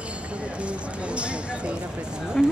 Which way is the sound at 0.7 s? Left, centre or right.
Centre.